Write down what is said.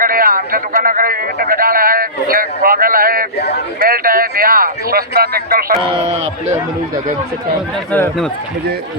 आमच्या दुकानाकडे विविध घड्याळ आहेत, गॉगल आहेत, बेल्ट आहेत. या स्वस्तात एकदम स्वस्त. आपल्या मनोज दादांचं काम नमस्कार. म्हणजे.